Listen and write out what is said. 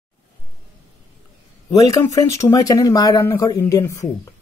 Welcome friends to my channel Mayer Rannaghor Indian food.